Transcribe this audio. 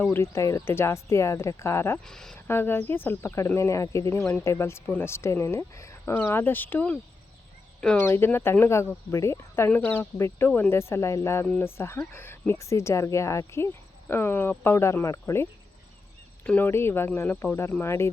ಉರಿತಾ ಇರುತ್ತೆ ಜಾಸ್ತಿ ಆದರೆ ಖಾರ. ಹಾಗಾಗಿ ಸ್ವಲ್ಪ ಕಡಿಮೆನೇ ಹಾಕಿದ್ದೀನಿ, 1 ಟೇಬಲ್ ಸ್ಪೂನ್ ಅಷ್ಟೇನೆ. ಆದಷ್ಟು ಇದನ್ನು ತಣ್ಣಗಾಗೋಕೆ ಬಿಡಿ. ತಣ್ಣಗಾಗೋಕೆ ಬಿಟ್ಟು ಒಂದೇ ಸಲ ಎಲ್ಲನೂ ಸಹ ಮಿಕ್ಸಿ ಜಾರ್ಗೆ ಹಾಕಿ ಪೌಡರ್ ಮಾಡ್ಕೊಳ್ಳಿ. ನೋಡಿ, ಇವಾಗ ನಾನು ಪೌಡರ್ ಮಾಡಿ.